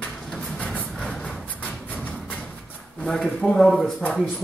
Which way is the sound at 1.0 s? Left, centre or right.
Centre.